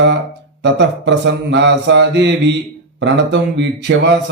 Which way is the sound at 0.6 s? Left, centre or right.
Right.